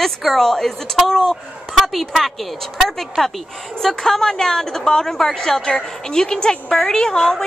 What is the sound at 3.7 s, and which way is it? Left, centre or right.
A woman's voice, centre.